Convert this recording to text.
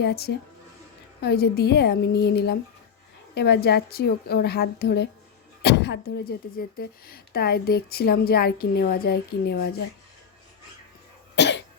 আছে। ওই যে দিয়ে আমি নিয়ে নিলাম। এবার যাচ্ছি ওর হাত ধরে, হাত ধরে যেতে যেতে তাই দেখছিলাম যে আর কি নেওয়া যায়, কি নেওয়া যায়।